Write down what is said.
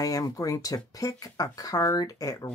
I am going to pick a card at